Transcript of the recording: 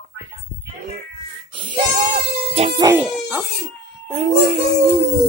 Yay!